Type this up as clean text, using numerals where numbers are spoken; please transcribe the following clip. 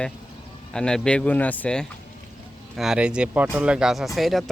আর বেগুন আছে, আর এই যে পটলের গাছ আছে, এটা তো।